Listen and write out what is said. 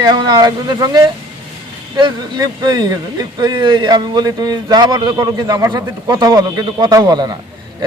এখন আর একজনের সঙ্গে লিপ্ত হয়ে গেছে। লিপ্ত হয়ে আমি বলি তুমি যা পারো করো, কিন্তু আমার সাথে একটু কথা বলো, কিন্তু কথা বলে না।